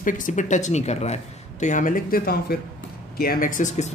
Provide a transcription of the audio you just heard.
पे किसी पे टच नहीं कर रहा है। तो यहाँ मैं लिख देता हूँ फिर कि एम एक्सिस किस।